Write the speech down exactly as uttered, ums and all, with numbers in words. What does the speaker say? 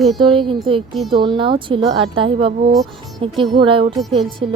ভেতরে কিন্তু একটি দোলনাও ছিল, আর তাহিবাবু একটি ঘোড়ায় উঠে খেলছিল।